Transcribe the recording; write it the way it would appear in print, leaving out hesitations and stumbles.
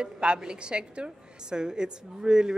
Public sector. So it's really,